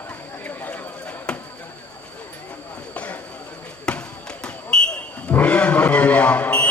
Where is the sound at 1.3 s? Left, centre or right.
Centre.